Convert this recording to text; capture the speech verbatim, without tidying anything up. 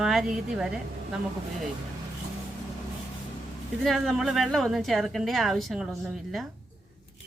ആ രീതി വരെ നമുക്ക് ഉപയോഗിക്കാം. ഇതിനകത്ത് നമ്മൾ വെള്ളമൊന്നും ചേർക്കേണ്ട ആവശ്യങ്ങളൊന്നുമില്ല.